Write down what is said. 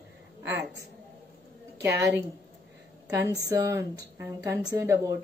Acts. Caring, concerned. I am concerned about.